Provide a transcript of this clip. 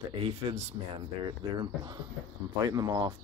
The aphids, man, I'm fighting them off.